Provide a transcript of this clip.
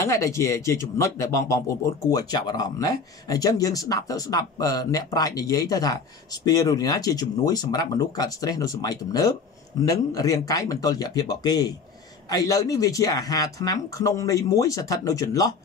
ហ្នឹងហើយដែលជាចំណុចដែលបងប្អូនគួរឲ្យចាប់អារម្មណ៍ណា។ អញ្ចឹងយើងស្ដាប់ទៅ ស្ដាប់អ្នកប្រាជ្ញនិយាយទៅថា Spirulina ជាជំនួយសម្រាប់មនុស្សកើត stress នៅសម័យទំនើប និងរាងកាយមិនតុល្យភាពរបស់គេ។ ឥឡូវនេះវាជាអាហារថ្នាំក្នុងន័យមួយស្ថិតនៅចន្លោះ។